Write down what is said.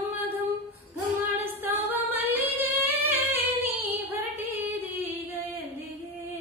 ಘಮ್ ಘಮ್ಮಾಡಿಸ್ತಾವ ಮಲ್ಲಿಗೆ, ನೀ ಹೊರಟಿದೀಗ ಎಲ್ಲಿಗೆ?